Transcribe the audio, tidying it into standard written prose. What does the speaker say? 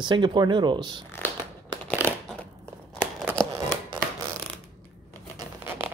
Singapore noodles.